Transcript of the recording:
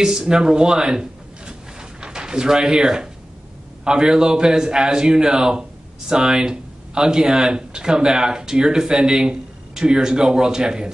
Piece number one is right here. Javier Lopez, as you know, signed again to come back to your defending 2 years ago world champions.